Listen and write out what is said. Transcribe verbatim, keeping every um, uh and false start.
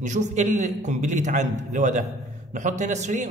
نشوف إيه اللي complete عندي اللي هو ده، نحط هنا تلاتة.